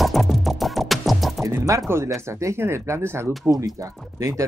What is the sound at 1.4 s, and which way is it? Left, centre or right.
Speech, right.